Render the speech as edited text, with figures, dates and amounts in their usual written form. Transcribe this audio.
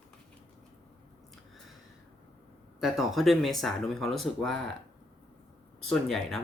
แต่ต่อเข้าเดือนเมษาโดมีความรู้สึกว่า ส่วนใหญ่นะ